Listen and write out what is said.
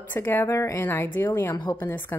Together, and ideally I'm hoping it's going